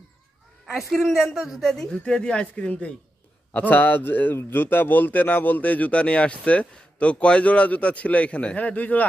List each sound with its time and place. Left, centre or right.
0.7 s speech: centre
1.6 s a woman's voice: centre; by 9.0 s left